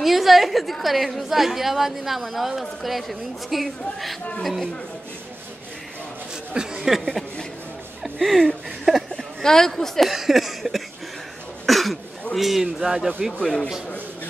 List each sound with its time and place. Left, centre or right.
0.0 s a woman's voice: centre
6.5 s a sound: centre
7.0 s speech: centre
10.0 s a woman's voice: centre
13.4 s speech: centre